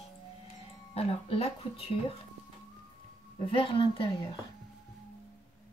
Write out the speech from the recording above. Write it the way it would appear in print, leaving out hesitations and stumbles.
Alors, la couture vers l'intérieur.